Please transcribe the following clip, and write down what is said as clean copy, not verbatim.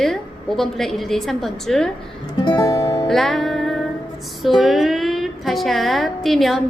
5번 프렛 1, 2, 3번 줄 라, 솔, 파샵 띄면.